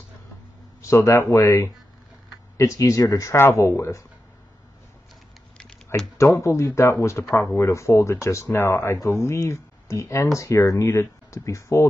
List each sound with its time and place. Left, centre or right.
0.8 s speech: left
6.1 s speech: left